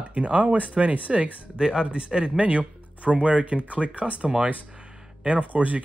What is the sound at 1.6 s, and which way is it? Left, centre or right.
Speech, right.